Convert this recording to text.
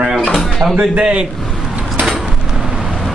Have a good day.